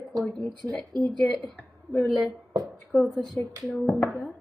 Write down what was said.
Koydum içine iyice böyle çikolata şekli olunca.